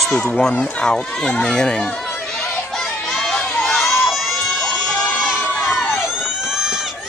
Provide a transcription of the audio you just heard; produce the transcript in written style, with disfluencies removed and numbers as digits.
With one out in the inning.